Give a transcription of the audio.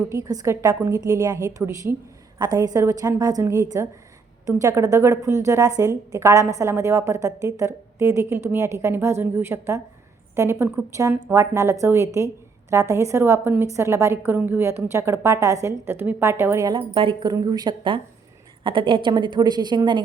शेवटी खसखस टाकून घेतलेली आहे थोडीशी. आता हे सर्व छान भाजून घ्यायचं. तुमच्याकडं दगडफूल जर असेल, ते काळा मसाल्यामध्ये वापरतात ते, तर ते देखील तुम्ही या ठिकाणी भाजून घेऊ शकता. त्याने पण खूप छान वाटणाला चव येते. तर आता हे सर्व आपण मिक्सरला बारीक करून घेऊया. तुमच्याकडं पाटा असेल तर तुम्ही पाट्यावर याला बारीक करून घेऊ शकता. आता याच्यामध्ये थोडेसे शेंगदाणे.